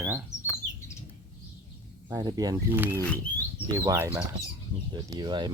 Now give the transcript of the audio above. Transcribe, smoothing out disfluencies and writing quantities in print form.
นะ ป้ายทะเบียนที่ DIY มาครับมิสเตอร์ DIY.